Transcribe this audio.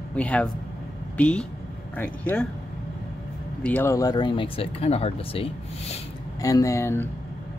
We have B right here. The yellow lettering makes it kind of hard to see. And then